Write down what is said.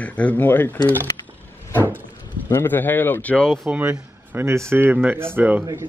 There's my crew. Remember to hail up Joe for me when you see him next still.